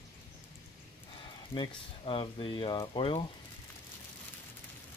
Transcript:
Mix of the oil.